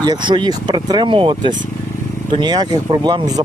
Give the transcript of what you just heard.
Якщо їх притримуватись, то ніяких проблем з